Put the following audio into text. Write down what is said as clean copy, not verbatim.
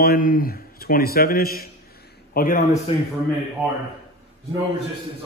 127-ish. I'll get on this thing for a minute hard. There's no resistance.